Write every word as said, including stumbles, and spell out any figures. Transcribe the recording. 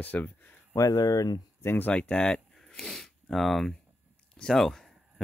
Of weather and things like that. Um, so.